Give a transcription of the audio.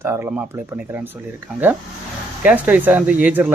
தாராளமாக அப்ளை பண்ணிக்கலாம்னு சொல்லியிருக்காங்க. கேஸ்ட் வைஸாக வந்து ஏஜ்.